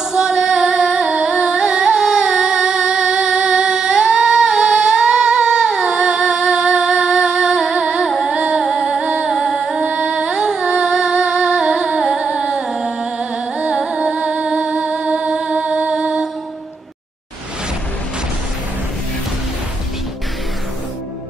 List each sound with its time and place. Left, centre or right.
0.1 s singing: centre
8.3 s music: centre
9.3 s music: centre
9.8 s music: centre